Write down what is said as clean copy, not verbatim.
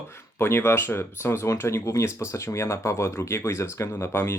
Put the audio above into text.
ponieważ są złączeni głównie z postacią Jana Pawła II i ze względu na pamięć.